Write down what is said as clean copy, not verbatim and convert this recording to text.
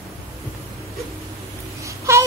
Hey.